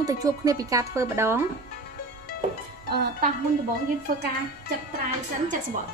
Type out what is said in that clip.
ទៅជួបគ្នាពីការធ្វើម្ដង។ តោះមុនដំបូងយើងធ្វើការចិតត្រាវសិន ចិតសបក។